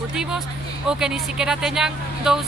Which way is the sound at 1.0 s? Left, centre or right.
Centre.